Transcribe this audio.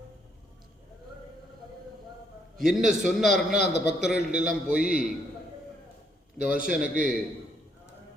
என்ன சொன்னார்னா, அந்த பக்தர்கள்ட்டெல்லாம் போய் இந்த வருஷம் எனக்கு